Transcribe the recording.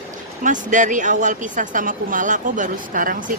Mas, dari awal pisah sama Kumala kok baru sekarang sih?